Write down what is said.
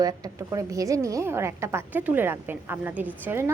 একটা একটা করে ভেজে নিয়ে ওর একটা পাত্রে তুলে রাখবেন। আপনাদের ইচ্ছে হলে না।